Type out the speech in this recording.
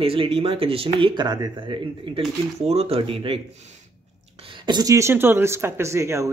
Nasal oedema congestion ये करा देता है, इंटरल्यूकिन 4 और 13, राइट। एसोसिएशन और रिस्क फैक्टर्स ये क्या हो?